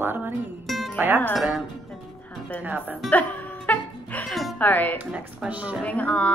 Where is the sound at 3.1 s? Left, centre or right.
Left.